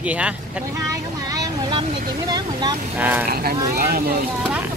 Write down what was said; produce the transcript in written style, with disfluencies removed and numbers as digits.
Gì hả? 12 không à, ai ăn 15 thì chị mới bán 15. À. 20 bán 20.